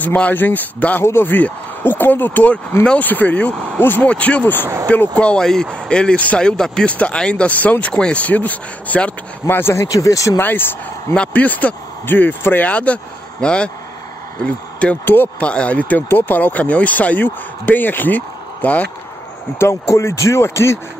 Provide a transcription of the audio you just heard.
Margens da rodovia. O condutor não se feriu, os motivos pelo qual aí ele saiu da pista ainda são desconhecidos, certo? Mas a gente vê sinais na pista de freada, né? Ele tentou parar o caminhão e saiu bem aqui, tá? Então colidiu aqui.